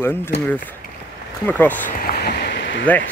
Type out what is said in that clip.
And we've come across this.